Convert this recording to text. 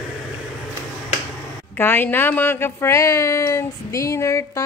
Kain na mga ka-friends! Dinner time!